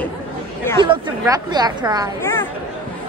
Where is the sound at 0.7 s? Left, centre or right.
Centre.